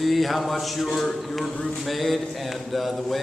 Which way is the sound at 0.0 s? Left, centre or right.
Centre.